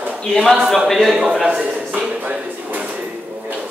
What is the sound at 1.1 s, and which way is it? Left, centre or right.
Speech, centre.